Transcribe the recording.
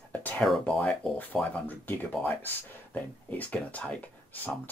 a terabyte or 500 gigabytes, then it's going to take some